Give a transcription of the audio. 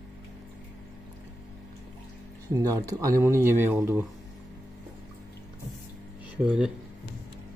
Şimdi artık anemonun yemeği oldu bu. Şöyle.